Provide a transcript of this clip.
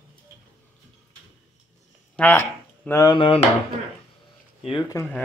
Ah, no, no, no. You can have.